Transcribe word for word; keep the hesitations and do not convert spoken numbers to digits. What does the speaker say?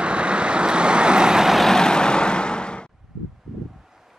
(no speech)